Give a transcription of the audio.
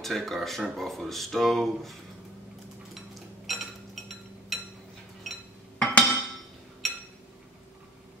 Take our shrimp off of the stove.